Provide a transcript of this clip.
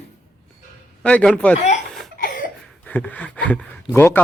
એ Ganpat ગોકા.